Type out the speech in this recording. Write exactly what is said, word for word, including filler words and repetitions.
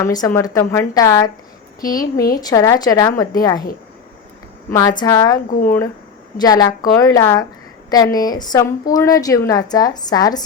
स्वामी समर्थ म्हणतात की मी चराचरामध्ये आहे. माझा गुण ज्याला कळला त्याने संपूर्ण जीवनाचा सार.